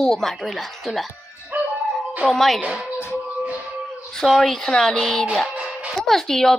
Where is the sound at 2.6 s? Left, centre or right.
Right.